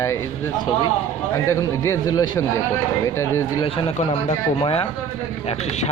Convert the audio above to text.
এই যে ছবি, আমি দেখুন রেজুলেশন দিয়ে করতে হবে। এটা রেজুলেশন এখন আমরা কমায়া 160।